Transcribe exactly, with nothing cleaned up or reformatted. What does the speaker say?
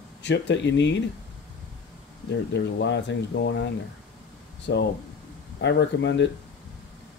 Chip that you need. There, there's a lot of things going on there. So I recommend it.